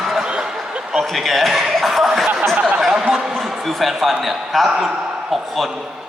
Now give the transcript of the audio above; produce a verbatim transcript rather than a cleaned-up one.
โอเคแก แต่ว่าพูดพูดถึง feel แฟนฟันเนี่ย ครับ คุณหกคน